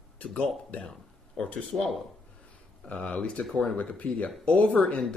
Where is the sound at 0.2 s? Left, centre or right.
Left.